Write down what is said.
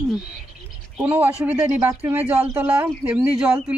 কোনো অসুবিধা নেই। বাথরুমে জল তোলা, এমনি জল তুলে।